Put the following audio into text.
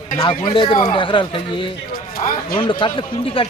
నాకు ఉండేది 2 ఎకరాలు కయ్యి, 2 కట్టలు పిండి కట్ట.